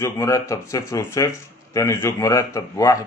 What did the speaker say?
زوج مرتب 0 و0، تاني زوج مرتب 1.